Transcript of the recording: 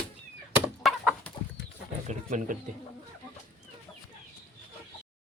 ઘડીક બંધ કરી દે.